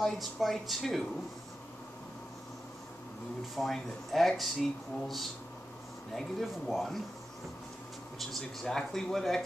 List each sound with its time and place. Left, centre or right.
0.0 s speech: centre
3.5 s speech: centre
8.2 s speech: centre